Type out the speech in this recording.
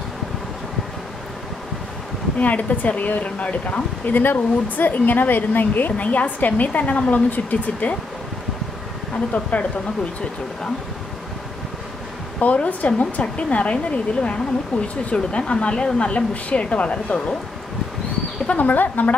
ഇനി അടുത്ത ചെറിയ ഒരെണ്ണം എടുക്കണം. ഇതിന്റെ റൂട്ട്സ് ഇങ്ങനെ വരുന്നെങ്കിൽ ആ സ്റ്റെമ്മിൽ തന്നെ നമ്മളൊന്ന് ചുറ്റിച്ചിട്ട് അതിന് തൊട്ടടുത്തൊന്ന് കുഴിച്ച് വെച്ച് കൊടുക്കാം. ഓരോ സ്റ്റെമ്മും ചട്ടി നിറയുന്ന രീതിയിൽ വേണം നമ്മൾ കുഴിച്ച് വെച്ച് കൊടുക്കാൻ, എന്നാലേ അത് നല്ല ബുഷിയായിട്ട് വളരത്തുള്ളൂ. ഇപ്പം നമ്മൾ നമ്മുടെ